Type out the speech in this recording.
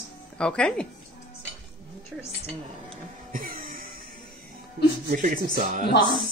Okay. Interesting. Make sure you get some sauce. Mom.